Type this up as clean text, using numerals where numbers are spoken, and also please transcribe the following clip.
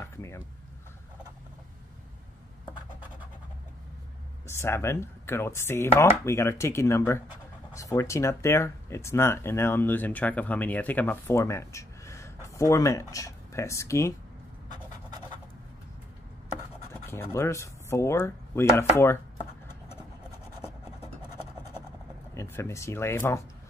Man. 7. Good old Save. We got our ticket number. It's 14 up there. It's not. And now I'm losing track of how many. I think I'm a 4 match. 4 match. Pesky. The Gamblers. 4. We got a 4. Infamous 11.